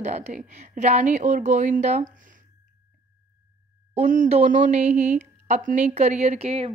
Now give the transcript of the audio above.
थे। रानी और गोविंदा उन दोनों ने ही अपने करियर के।